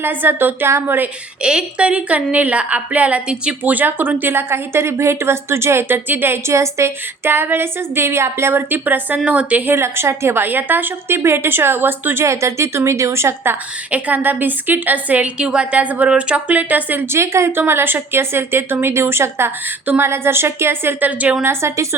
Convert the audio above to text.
जातो. त्यामुळे एक तरी कन्येला आपल्याला तिची पूजा करून तिला काहीतरी भेटवस्तू जी आहे तर ती द्यायची असते. त्यावेळेसच देवी आपल्यावरती प्रसन्न होते, हे लक्षात ठेवा. यथाशक्ती भेट वस्तू जी आहे तर ती तुम्ही देऊ शकता. एखादा बिस्किट असेल किंवा त्याचबरोबर चॉकलेट असेल, जे काही तुम्हाला शक्य असेल ते तुम्ही देऊ शकता. तुम्हाला जर शक्य असेल तर जेवणासाठी.